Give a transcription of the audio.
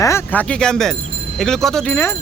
হ্যাঁ, খাকি ক্যাম্বেল। এগুলো কত দিনের?